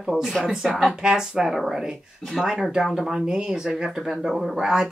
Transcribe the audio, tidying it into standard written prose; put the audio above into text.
Nipples. That's I'm past that already. Mine are down to my knees. I have to bend over. I